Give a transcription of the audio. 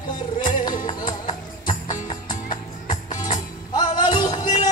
Carrera. A la luz de la